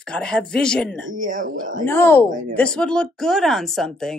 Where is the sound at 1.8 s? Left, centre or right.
Centre.